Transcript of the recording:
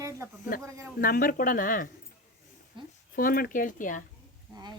Number ಕೊಡೋಣ? Phone ಮಾಡಿ ಕೇಳ್ತೀಯಾ?